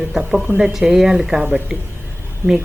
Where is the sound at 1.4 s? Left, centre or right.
Right.